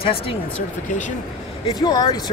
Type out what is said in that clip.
Testing and certification. If you're already